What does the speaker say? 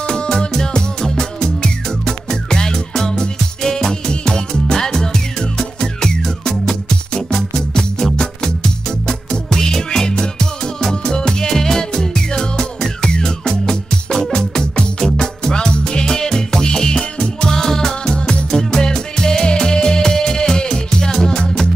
No, no. Right from this day as a mystery. We read the book, oh yes, and so we see. From Genesis 1 to Revelation.